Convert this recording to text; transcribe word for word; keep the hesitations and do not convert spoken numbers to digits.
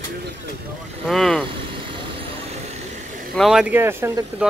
হুম, মামা এদিকে আসেন তো একটু।